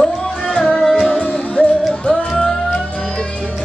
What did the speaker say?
Of the.